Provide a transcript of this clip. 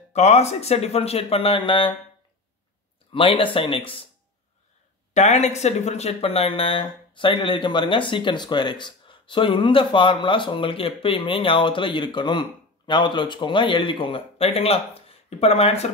Cos எக்ஸை differentiate பண்ணால் என்ன? Minus sine x. Tan எக்ஸை டிஃபரன்ஷியேட் பண்ணால் என்ன? சைடில் எழுதிக்க பாருங்க, சீக்கன் square X. So இந்த ஃபார்முலாஸ் உங்களுக்கு எப்பயுமே ஞாபகத்தில் இருக்கணும். ஞாபகத்தில் வச்சுக்கோங்க, எழுதிக்கோங்க. ரைட்டுங்களா? இப்போ நம்ம ஆன்சர்.